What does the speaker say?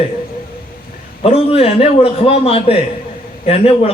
પરંતુ એને ઓળખવા માટે એને.